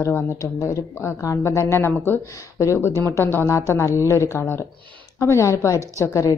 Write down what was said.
വന്നിട്ടുണ്ട്. ഒരു കാണുമ്പം തന്നെ നമുക്ക് ഒരു ബുദ്ധിമുട്ടും തോന്നാത്ത നല്ലൊരു കളറ്. അപ്പോൾ ഞാനിപ്പോൾ അരിച്ചൊക്കെ റെഡി.